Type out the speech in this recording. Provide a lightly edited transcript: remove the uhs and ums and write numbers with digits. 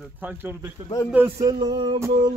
Sanki onu bekledim. Benden selam.